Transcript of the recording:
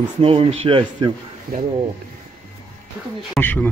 С новым счастьем. Здорово. Машина.